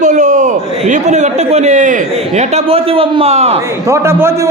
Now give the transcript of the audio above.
వీపుని కట్టుకొని ఏటబోతివమ్మ తోటబోతి.